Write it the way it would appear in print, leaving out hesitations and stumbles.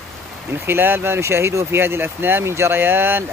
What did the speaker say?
من خلال ما نشاهده في هذه الأثناء من جريان.